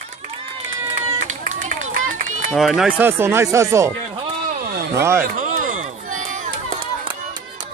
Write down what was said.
All right, nice hustle, nice hustle. Get home. All right. Get home.